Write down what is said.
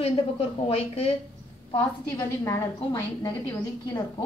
எந்த பக்கம் இருக்கும்? ஒய்க்கு பாசிட்டிவ் வேல்யூ மேலே இருக்கும், நெகட்டிவ் வேல்யூ கீழே இருக்கும்.